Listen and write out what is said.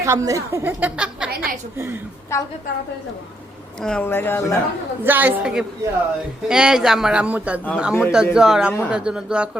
সামনে। কালকে তাড়াতাড়ি যাবো। আল্লাহ আল্লাহ, যাই সাকিব। এই যে আমার আম্মুটার জ্বর, আম্মুটার জন্য দোয়া।